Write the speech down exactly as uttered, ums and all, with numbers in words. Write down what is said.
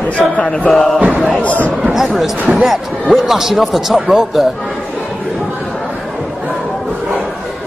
Some kind of uh, place. Everest neck whiplashing off the top rope there.